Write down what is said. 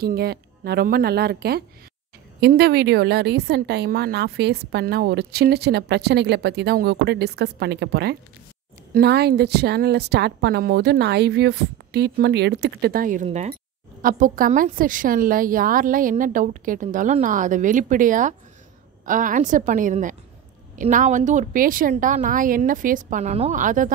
இருக்கீங்க? நான் ரொம்ப நல்லா இருக்கேன். இந்த வீடியோவில் ரீசன்ட் டைமாக நான் ஃபேஸ் பண்ண ஒரு சின்ன சின்ன பிரச்சனைகளை பற்றி தான் உங்கள் கூட டிஸ்கஸ் பண்ணிக்க போகிறேன். நான் இந்த சேனலை ஸ்டார்ட் பண்ணும்போது நான் ஐவிஎஃப் ட்ரீட்மெண்ட் எடுத்துக்கிட்டு தான் இருந்தேன். அப்போது கமெண்ட் செக்ஷனில் யாரெல்லாம் என்ன டவுட் கேட்டிருந்தாலும் நான் அதை வெளிப்படையாக ஆன்சர் பண்ணியிருந்தேன். நான் வந்து ஒரு பேஷண்ட்டாக நான் என்ன ஃபேஸ் பண்ணனோ அதை தான்.